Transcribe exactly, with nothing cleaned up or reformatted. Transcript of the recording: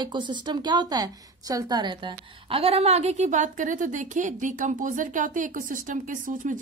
Ecosystem क्या होता है, चलता रहता है। अगर हम आगे की बात करें तो देखिए डिकम्पोजर क्या होते हैं, इकोसिस्टम के सूक्ष्म।